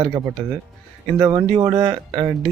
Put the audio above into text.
தயாரிக்கப்பட்டது. இந்த வண்டியோட.